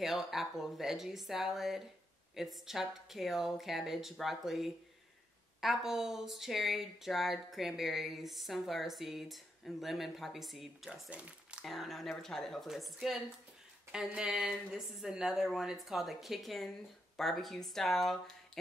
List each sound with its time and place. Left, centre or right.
0.0 s speech: centre
11.1 s speech: centre
11.6 s speech: centre
14.1 s speech: centre